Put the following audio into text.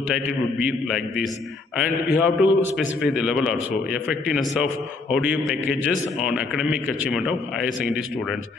Title would be like this, and you have to specify the level also. Effectiveness of audio packages on academic achievement of higher secondary students.